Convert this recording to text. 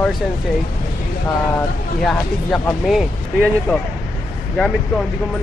Our sensei. At ihahatid niya kami. Tingnan niyo to. Gamit ko, hindi ko man